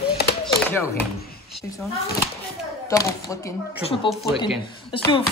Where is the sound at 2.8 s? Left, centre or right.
Centre.